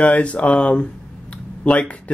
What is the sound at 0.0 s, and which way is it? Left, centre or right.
Speech, left.